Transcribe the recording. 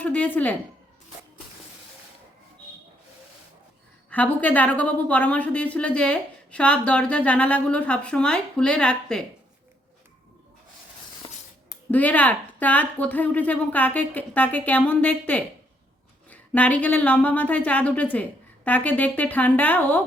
দিয়েছিলেন? হাবুকে দারোগাবাবু পরামর্শ দিয়েছিল যে সব দরজা জানালাগুলো সবসময় খুলে রাখতে। 2-8, চাঁদ কোথায় উঠেছে এবং তাকে কেমন দেখতে? নারিকেলের লম্বা মাথায় চাঁদ উঠেছে, তাকে দেখতে ঠান্ডা ও